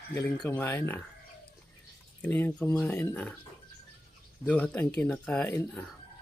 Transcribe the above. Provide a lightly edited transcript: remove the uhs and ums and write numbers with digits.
Galing kumain ah. Galing ang kumain ah. Duhat ang kinakain ah.